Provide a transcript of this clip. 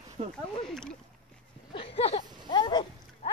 I want to.